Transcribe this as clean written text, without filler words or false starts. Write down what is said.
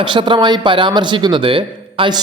നക്ഷത്രമായി പരാമർശിക്കുന്നത്.